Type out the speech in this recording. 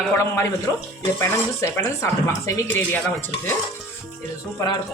குழம்பு மாதிரி வந்துடும். இதை பிணைஞ்சு பிணைஞ்சு சாப்பிட்டுக்கலாம். செமி கிரேவியாக தான் வச்சுருக்கு. இது சூப்பராக இருக்கும்.